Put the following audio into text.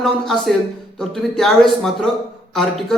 Noun असेल तर तुम्ही त्यावेळेस मात्र आर्टिकल.